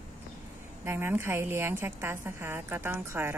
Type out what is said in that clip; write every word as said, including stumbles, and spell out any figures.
ดังนั้นใครเลี้ยงแคคตัสนะคะ ก็ต้องคอย